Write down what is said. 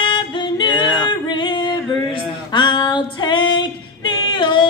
the new rivers. I'll take the